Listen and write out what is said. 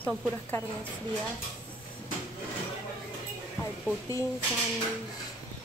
Son puras carnes frías. Hay poutine, sándwich.